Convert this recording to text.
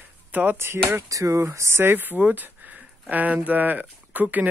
Taught here to save wood and cook in.